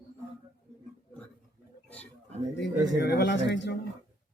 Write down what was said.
ఎవరు ఆశ్రయించినావు?